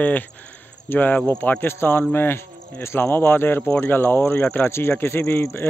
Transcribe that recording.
जो है वो पाकिस्तान में इस्लामाबाद एयरपोर्ट या लाहौर या कराची या किसी भी।